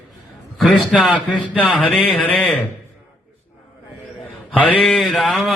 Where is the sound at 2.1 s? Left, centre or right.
Left.